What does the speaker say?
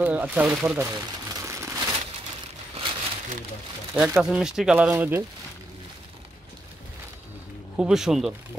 আচ্ছা, ওগুলো পরে দেখাবো। একটা আছে মিষ্টি কালারের মধ্যে, খুবই সুন্দর।